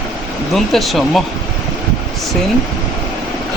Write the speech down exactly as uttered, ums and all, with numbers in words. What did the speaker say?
দন্তেস্ব মহ সিন।